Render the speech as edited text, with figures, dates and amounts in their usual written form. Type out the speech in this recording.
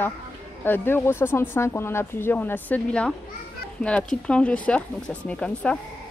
2,65 €, on en a plusieurs. On a celui-là. On a la petite planche de surf, donc ça se met comme ça.